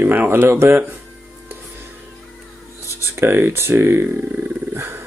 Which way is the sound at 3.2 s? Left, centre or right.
Right.